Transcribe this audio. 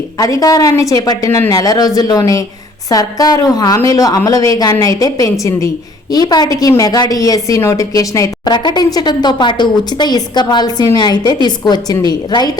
అధికారాన్ని చేపట్టిన నెల రోజుల్లోనే సర్కారు హామీలు అమలు వేగాన్ని అయితే పెంచింది. ఈ పాటికి mega DSC notification అయితే ప్రకటించడంతో పాటు ఉచిత ఇసుక పాలసీని అయితే తీసుకువచ్చింది. రైతు